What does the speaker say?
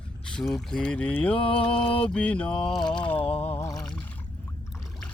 সুখের অভিনয়।